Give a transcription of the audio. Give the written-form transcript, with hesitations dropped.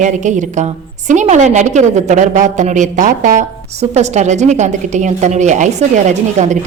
தயாரிக்க இருக்கான். சினிமால நடிக்கிறது தொடர்பா தன்னுடைய தாத்தா சூப்பர் ஸ்டார் ரஜினிகாந்த் கிட்டையும் தன்னுடைய ஐஸ்வர்யா ரஜினிகாந்த்.